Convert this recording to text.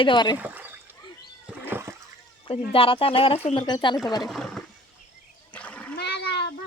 পারে। যারা চালায় ওরা সুন্দর করে চালাতে পারে।